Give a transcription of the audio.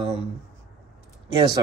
Yeah, so.